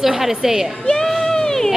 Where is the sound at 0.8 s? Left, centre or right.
Centre.